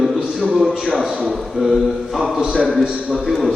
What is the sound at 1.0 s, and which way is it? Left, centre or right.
Speech, right.